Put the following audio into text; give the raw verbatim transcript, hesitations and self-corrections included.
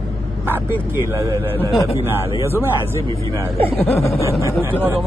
Ma perché la, la, la, la finale? Casomai è la semifinale. Ultima domanda.